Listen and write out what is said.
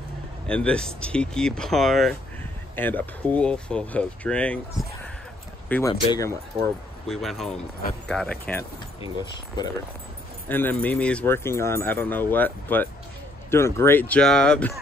And this tiki bar and a pool full of drinks. We went big and went, or we went home. Oh God, I can't English, whatever. And then Mimi is working on I don't know what, but doing a great job.